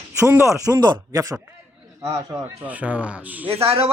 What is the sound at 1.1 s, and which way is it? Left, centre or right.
Speech, right.